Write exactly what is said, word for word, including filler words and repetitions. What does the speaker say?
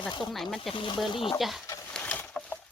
ว่าตรงไหนมันจะมีเบอร์รี่จ้ะ